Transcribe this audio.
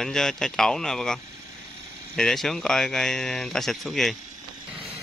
Cho chỗ nè bà con. Thì để xuống coi coi người ta xịt thuốc gì.